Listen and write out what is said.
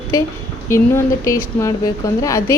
ಮತ್ತು ಇನ್ನೂ ಒಂದು ಟೇಸ್ಟ್ ಮಾಡಬೇಕು ಅಂದರೆ ಅದೇ.